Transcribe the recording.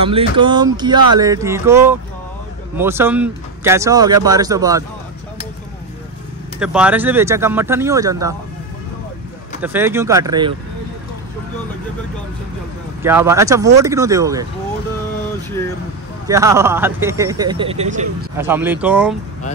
अस्सलाम, ਕੀ ਹਾਲ ਹੈ? ਠੀਕ ਹੋ? ਮੌਸਮ ਕੈਸਾ ਹੋ ਗਿਆ ਬਾਰਿਸ਼ ਤੋਂ ਬਾਅਦ? ਤੇ ਬਾਰਿਸ਼ ਦੇ ਵਿੱਚ ਕੰਮ ਮੱਠਾ ਨਹੀਂ ਹੋ ਜਾਂਦਾ? ਤੇ ਫਿਰ ਕਿਉਂ ਕੱਟ ਰਹੇ ਹੋ? क्या बात! अच्छा, वोट ਕਿਹਨੂੰ ਦਿਓਗੇ? ਵੋਟ ਸ਼ੇਰ। क्या बात है! अस्सलाम वालेकुम।